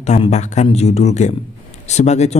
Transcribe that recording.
Tambahkan judul game. Sebagai contoh.